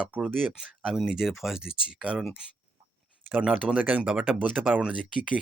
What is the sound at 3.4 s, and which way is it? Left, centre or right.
Speech, right.